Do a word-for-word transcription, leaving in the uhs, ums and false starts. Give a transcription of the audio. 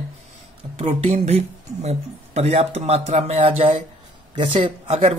Protein भी पर्याप्त मात्रा में आ जाए। जैसे अगर।